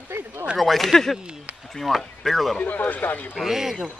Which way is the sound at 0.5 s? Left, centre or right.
Centre.